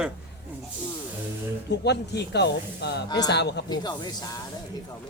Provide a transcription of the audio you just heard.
ทุกวันที่9เมษาบ่ครับ ที่ 9 เมษาเด้อที่9เม